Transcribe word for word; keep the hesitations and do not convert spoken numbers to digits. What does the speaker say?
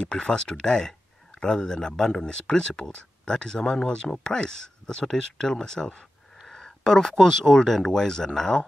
He prefers to die rather than abandon his principles. That is a man who has no price. That's what I used to tell myself. But of course, older and wiser now,